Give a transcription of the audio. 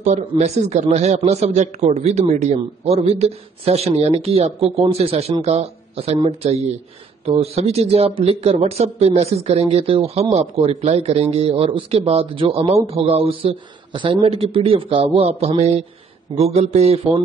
पर मैसेज करना है अपना subject code with medium और विद सेशन, यानी कि आपको कौन से सेशन का असाइनमेंट चाहिए। तो सभी चीजें आप लिखकर व्हाट्सएप पे मैसेज करेंगे तो हम आपको रिप्लाई करेंगे। और उसके बाद जो अमाउंट होगा उस असाइनमेंट की पीडीएफ का, वो आप हमें गूगल पे, फोन।